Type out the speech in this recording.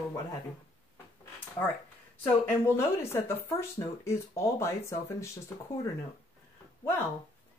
Or what have you. All right, so, and we'll notice that the first note is all by itself and it's just a quarter note. Well,